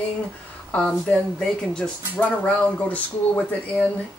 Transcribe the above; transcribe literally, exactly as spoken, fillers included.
Um, then they can just run around, go to school with it in.